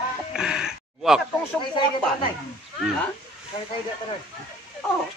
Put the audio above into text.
Wak. Kung subuak ba? Ha? Oh.